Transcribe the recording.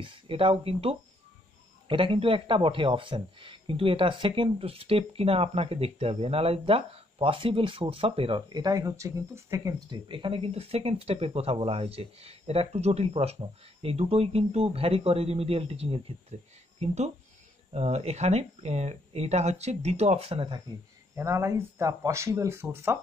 এটা কিন্তু একটা বটে অপশন, কিন্তু এটা সেকেন্ড স্টেপ কিনা আপনাকে দেখতে হবে। Analyse the possible source of error, এটাই হচ্ছে কিন্তু সেকেন্ড স্টেপ। এখানে কিন্তু সেকেন্ড স্টেপের কথা বলা হয়েছে। এটা একটু জটিল প্রশ্ন, এই দুটোই কিন্তু ভ্যারি করে রিমিডিয়াল টিচিংয়ের ক্ষেত্রে, কিন্তু এখানে এটা হচ্ছে দ্বিতীয় অপশানে থাকে, analyse the possible source of.